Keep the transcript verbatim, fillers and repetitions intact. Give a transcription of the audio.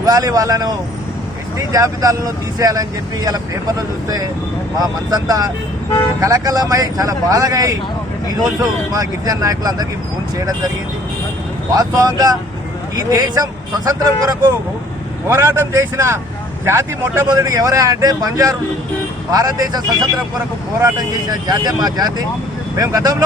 ఇవ్వాలి, వాళ్ళను ఎస్టీ జాబితాలను తీసేయాలని చెప్పి ఇలా పేపర్లో చూస్తే మా మనసంతా కలకలమై చాలా బాధగా అయి ఈరోజు మా గిరిజన నాయకులందరికీ ఫోన్ చేయడం జరిగింది. వాస్తవంగా ఈ దేశం స్వతంత్రం కొరకు పోరాటం చేసిన జాతి మొట్టమొదటి ఎవరే అంటే బంజారులు. భారతదేశ స్వతంత్రం కొరకు పోరాటం చేసిన జాతి మా జాతి. మేము గతంలో.